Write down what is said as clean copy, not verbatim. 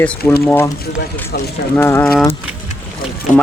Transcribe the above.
સ્કૂલમાં અને.